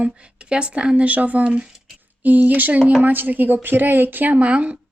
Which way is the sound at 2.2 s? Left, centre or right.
Right.